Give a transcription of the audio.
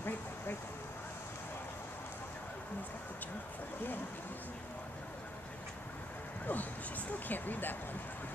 Right there, right there. And he's got the jump for Yeah. Oh, she still can't read that one.